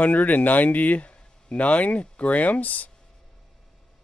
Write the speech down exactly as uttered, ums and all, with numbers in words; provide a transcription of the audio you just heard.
hundred ninety-nine grams.